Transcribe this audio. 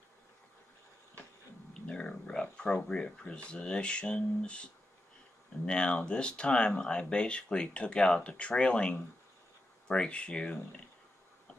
Their appropriate positions. Now this time I basically took out the trailing brake shoe.